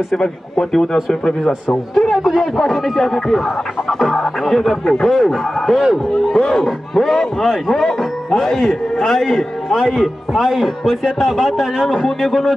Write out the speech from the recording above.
Você vai vir com conteúdo na sua improvisação. Direto de resposta, MCRP. Aí, você tá batalhando comigo no